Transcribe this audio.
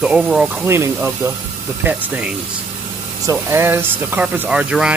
The overall cleaning of the pet stains. So as the carpets are drying,